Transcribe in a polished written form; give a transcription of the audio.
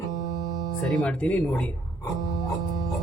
ಸರಿ ಮಾಡ್ತೀನಿ ನೋಡಿ.